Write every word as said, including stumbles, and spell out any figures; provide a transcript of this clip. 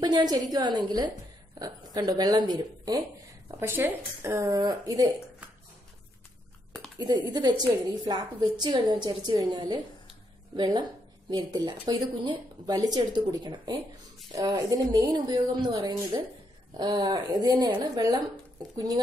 ഇപ്പൊ ഞാൻ ശരിക്കുവാണെങ്കിൽ കണ്ടോ വെള്ളം വരും. ഏ പക്ഷെ ഇത് ഇത് ഇത് വെച്ച് കഴിഞ്ഞാൽ, ഈ ഫ്ലാപ്പ് വെച്ച് കഴിഞ്ഞാൽ ചരിച്ചു കഴിഞ്ഞാൽ വെള്ളം വരത്തില്ല. അപ്പൊ ഇത് കുഞ്ഞ് വലിച്ചെടുത്ത് കുടിക്കണം. ഏ ഇതിന്റെ മെയിൻ ഉപയോഗം എന്ന് പറയുന്നത് ഇത് തന്നെയാണ്, വെള്ളം കുഞ്ഞുങ്ങൾ.